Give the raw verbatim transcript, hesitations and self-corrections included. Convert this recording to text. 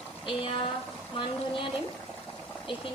এয়া মান ধনিয়া দিম এইখিনি।